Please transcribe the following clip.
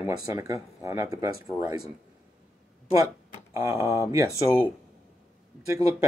In West Seneca. Not the best Verizon. But, yeah, so take a look back.